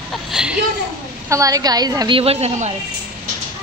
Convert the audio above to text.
हमारे गाइस हैं, व्यूअर्स हैं हमारे।